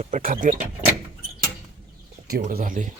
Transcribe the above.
खाद्य केवढं झाले.